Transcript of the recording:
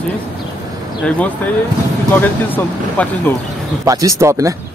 E aí gostei e fiz logo a aquisição do patins novo. Patins top, né?